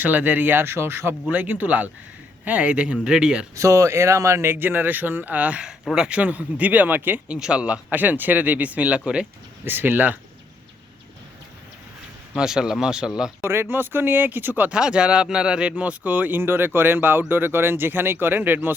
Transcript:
মাশাআল্লাহ, ইয়ার সহ সবগুলাই কিন্তু লাল। হ্যাঁ, এই দেখেন রেডিয়ার। সো এরা আমার next generation production দিবে আমাকে ইনশাল্লাহ। আসেন ছেড়ে দিই বিসমিল্লাহ করে। বিসমিল্লাহ, মাশাল্লাহ মাশাল্লাহ। রেড মস্কো নিয়ে কিছু কথা, যারা আপনারা রেড মস্কো ইনডোরে করেন বা আউটডোরে করেন, যেখানেই করেন, রেড।